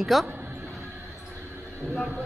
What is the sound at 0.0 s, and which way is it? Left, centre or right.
Speech, centre.